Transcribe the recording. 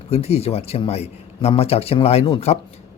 พื้นที่จังหวัดเชียงใหม่นำมาจากเชียงรายนู่นครับ